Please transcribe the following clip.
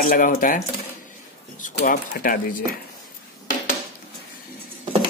लगा होता है, उसको आप हटा दीजिए।